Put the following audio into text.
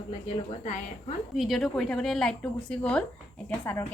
লাগিয়ে লগোৱা তাই এখন। ভিডিঅ'টো কৰি থাকোঁতে লাইটটো গুচি গ'ল। এতিয়া চাদৰ।